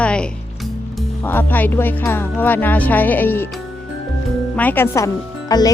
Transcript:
ขออภัยด้วยค่ะ เพราะว่านาใช้ไอ้ ไม้กันสั่นอันเล็ก